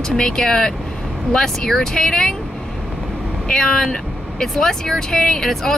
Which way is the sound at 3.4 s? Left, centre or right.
Centre.